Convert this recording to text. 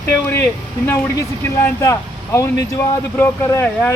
ಉರಿ, ಇನ್ನ ಹುಡುಗಿ ಸಿಕ್ಕಿಲ್ಲ ಅಂತ. ಅವನು ನಿಜವಾದ ಬ್ರೋಕರೇ.